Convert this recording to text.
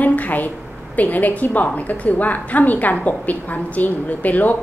งื่อนไขติ่งเล็กๆที่บอกเนี่ยก็คือว่าถ้ามีการปกปิดความจริง หรือเป็นโรค